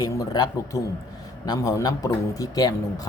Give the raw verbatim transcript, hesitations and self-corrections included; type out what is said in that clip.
ลงมนต์รักลูกทุ่ง น้ำหอมน้ำปรุงที่แก้มนง